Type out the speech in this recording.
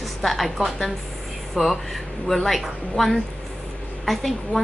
That I got them for were like I think.